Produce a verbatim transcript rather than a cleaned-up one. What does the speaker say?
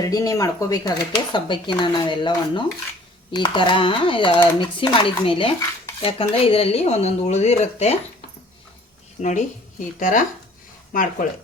ಜರಡಿನೇ ಮಾಡ್ಕೋಬೇಕಾಗತ್ತೆ ಸಬ್ಬಕ್ಕಿನ ನಾವೆಲ್ಲವನ್ನು ಈ ಥರ ಮಿಕ್ಸಿ ಮಾಡಿದ ಮೇಲೆ, ಯಾಕಂದರೆ ಇದರಲ್ಲಿ ಒಂದೊಂದು ಉಳಿದಿರುತ್ತೆ ನೋಡಿ. ಈ ಥರ ಮಾಡ್ಕೊಳ್ಳಿ.